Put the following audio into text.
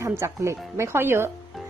ทำจากเหล็กไม่ค่อยเยอะ